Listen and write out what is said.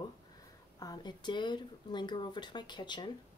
It did linger over to my kitchen.